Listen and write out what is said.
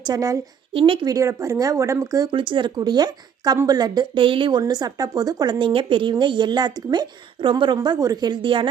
Channel. இன்றைக்கி வீடியோவில் பாருங்கள், உடம்புக்கு குளிச்சு தரக்கூடிய கம்பு லட்டு. டெய்லி ஒன்று சாப்பிட்டா போதும், குழந்தைங்க பெரியவங்க எல்லாத்துக்குமே ரொம்ப ரொம்ப ஒரு ஹெல்த்தியான.